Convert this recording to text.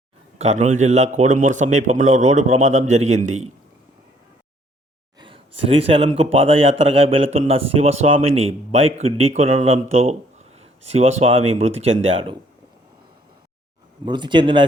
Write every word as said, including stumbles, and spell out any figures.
కర్నూలు జిల్లా కోడుమూరు సమీపంలో రోడ్డు ప్రమాదం జరిగింది. శ్రీశైలంకు పాదయాత్రగా వెళుతున్న శివస్వామిని బైక్ ఢీకొనడంతో శివస్వామి మృతి చెందాడు. మృతి చెందిన.